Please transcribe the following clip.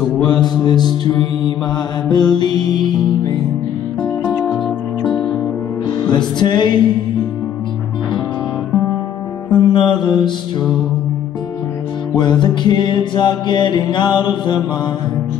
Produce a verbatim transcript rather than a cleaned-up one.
A worthless dream I believe in. Let's take another stroll where the kids are getting out of their minds.